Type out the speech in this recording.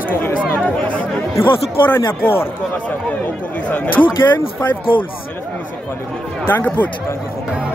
Because ukora niyakora. Two games, five goals. Danke, Put.